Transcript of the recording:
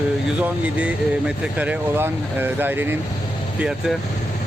117 metrekare olan dairenin fiyatı.